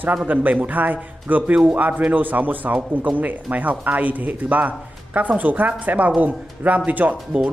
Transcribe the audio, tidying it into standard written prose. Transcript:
Snapdragon 712, GPU Adreno 616 cùng công nghệ máy học AI thế hệ thứ 3. Các thông số khác sẽ bao gồm RAM tùy chọn 4,